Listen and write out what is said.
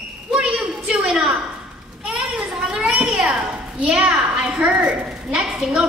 What are you doing up? Annie was on the radio. Yeah, I heard. Next thing they'll